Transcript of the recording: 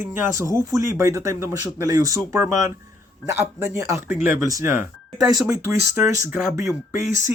Niya. So hopefully by the time na ma-shoot nila yung Superman, na-up na niya yung acting levels niya. Tayo sa may Twisters, grabe yung pacing.